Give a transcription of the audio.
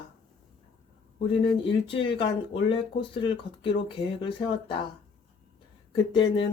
우리는 일주일간 올레 코스를 걷기로 계획을 세웠다. 그때는.